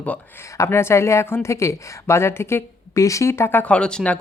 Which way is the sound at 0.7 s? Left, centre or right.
Left.